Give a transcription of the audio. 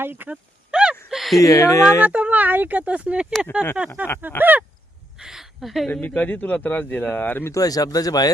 ऐकत. येडे. बाबा तर मग ऐकतच नाही. अरे, मी कधी तुला त्रास दिला? अरे, मी तुझ्या शब्दाच्या बाहेर.